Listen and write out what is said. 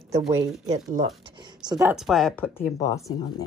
the way it looked. So that's why I put the embossing on there.